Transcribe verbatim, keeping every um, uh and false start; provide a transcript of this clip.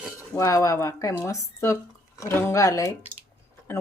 वा वा वा, काय मस्त रंग आलाय. आणि.